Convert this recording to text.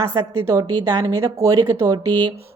ఆసక్తితోటి, దాని మీద కోరికతోటి.